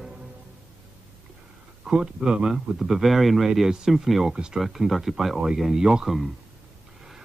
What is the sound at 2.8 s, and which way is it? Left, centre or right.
Speech, centre.